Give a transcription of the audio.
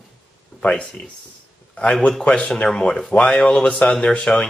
Pisces. I would question their motive. Why all of a sudden they're showing